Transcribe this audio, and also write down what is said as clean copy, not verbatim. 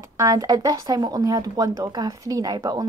And at this time I only had one dog. I have three now, but I only